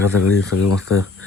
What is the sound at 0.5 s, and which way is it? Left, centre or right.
Speech, left.